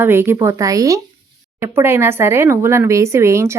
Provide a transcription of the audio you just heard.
వేగిపోతాయి. ఎప్పుడైనా సరే నువ్వులను వేసి వేయించారు.